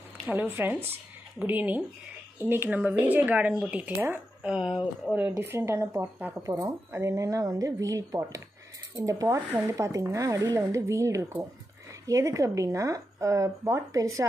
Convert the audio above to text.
Hello friends, good evening. இன்றைக்கி நம்ம VJ garden புட்டிக்கில் ஒரு டிஃப்ரெண்ட்டான பாட் பார்க்க போகிறோம். அது என்னென்னா வந்து வீல் பாட். இந்த பாட் வந்து பார்த்திங்கன்னா அடியில் வந்து வீல் இருக்கும். எதுக்கு அப்படின்னா பாட் பெருசாக.